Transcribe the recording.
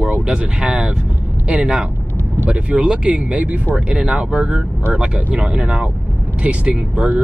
World doesn't have In-N-Out. But if you're looking maybe for an In-N-Out burger or like a, you know, In-N-Out tasting burger.